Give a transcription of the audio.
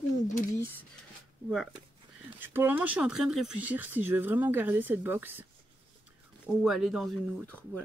Goodies. Voilà. Pour le moment, je suis en train de réfléchir si je vais vraiment garder cette box ou aller dans une autre. Voilà.